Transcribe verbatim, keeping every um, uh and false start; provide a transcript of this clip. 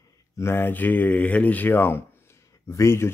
né, de religião, vídeo.